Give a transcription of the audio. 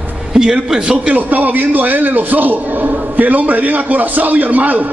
Y él pensó que lo estaba viendo a él en los ojos, que el hombre bien acorazado y armado.